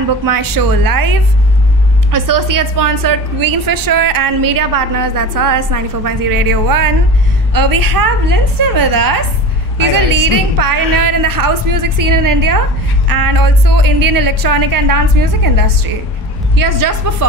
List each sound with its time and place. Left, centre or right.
0.2 s a woman's voice: right
2.0 s a woman's voice: right